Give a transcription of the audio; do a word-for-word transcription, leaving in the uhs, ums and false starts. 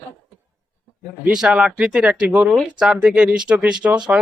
বিশাল আকৃতির একটি গরু, চারদিকে হৃষ্টপুষ্ট।